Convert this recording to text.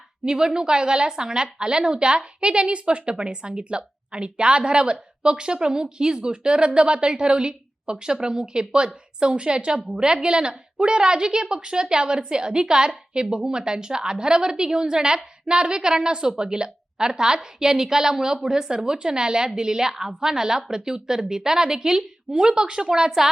निवडणूक आयोगाला सांगण्यात आल्या नव्हत्या, हे त्यांनी स्पष्टपणे सांगितलं आणि त्या आधारावर पक्षप्रमुख हीच गोष्ट रद्दबातल ठरवली. पक्षप्रमुख हे पद संशयाच्या भोवऱ्यात गेल्यानं पुढे राजकीय पक्ष त्यावरचे अधिकार हे बहुमतांच्या आधारावरती घेऊन जाण्यात नार्वेकरांना सोपं गेलं. अर्थात या निकालामुळे पुढे सर्वोच्च न्यायालयात दिलेल्या आव्हानाला प्रत्युत्तर देताना देखील मूळ पक्ष कोणाचा?